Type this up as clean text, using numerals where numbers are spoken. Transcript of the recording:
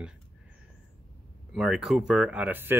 Amari Cooper out of 50.